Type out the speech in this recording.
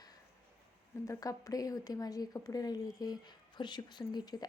नंतर कपडे होते माझे, कपडे राहिले होते, फरशी पुसून घ्यायची होते.